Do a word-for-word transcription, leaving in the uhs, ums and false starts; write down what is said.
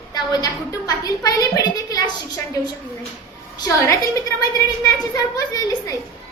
त्यामुळे त्या कुटुंबातील पहिली पिढी देखील आज शिक्षण घेऊ शकली नाही. शहरातील मित्रमैत्रिणींना याची झळ पोचलेलीच नाही.